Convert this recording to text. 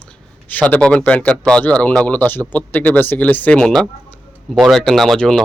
সাথে পাবেন প্যান্ট কাট প্লাজো। আর ওড়নাগুলো তো আসলে প্রত্যেকটা বেসিক্যালি সেম ওড়না, বড় একটা নামাজি ওড়না।